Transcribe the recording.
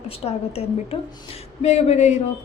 ಕಷ್ಟ ಆಗುತ್ತೆ ಅಂದ್ಬಿಟ್ಟು ಬೇಗ ಬೇಗ ಇರೋ.